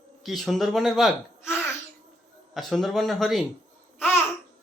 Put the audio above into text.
কি সুন্দরবনের বাঘ? আর সুন্দরবনের হরিণ? হ্যাঁ।